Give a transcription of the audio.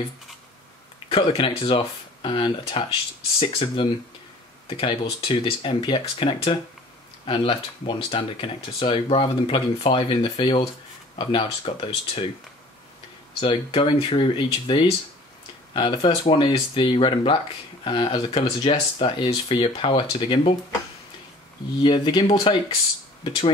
Cut the connectors off and attached 6 of them, the cables, to this MPX connector and left one standard connector. So rather than plugging 5 in the field, I've now just got those 2. So going through each of these, the first one is the red and black. As the colour suggests, that is for your power to the gimbal. Yeah, the gimbal takes between